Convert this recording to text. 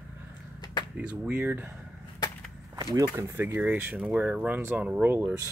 These weird wheel configuration where it runs on rollers.